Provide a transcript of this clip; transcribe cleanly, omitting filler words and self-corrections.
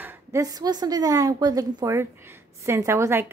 This was something that I was looking forward since I was like